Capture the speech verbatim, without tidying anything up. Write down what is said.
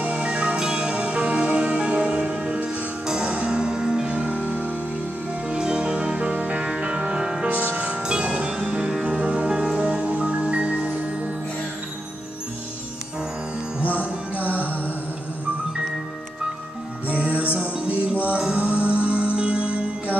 One God. There's only one God.